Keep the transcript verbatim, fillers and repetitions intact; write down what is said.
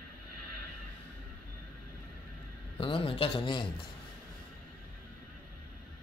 Non ho mangiato niente.